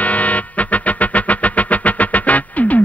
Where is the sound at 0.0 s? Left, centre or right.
Left.